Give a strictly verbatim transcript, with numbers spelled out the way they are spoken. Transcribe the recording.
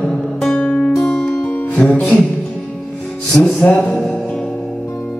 吹きすさぶ。